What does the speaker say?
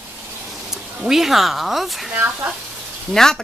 We have Napa. Napa.